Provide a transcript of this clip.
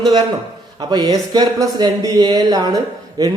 വരണം. അപ്പൊ A square plus 2AL ആണ്.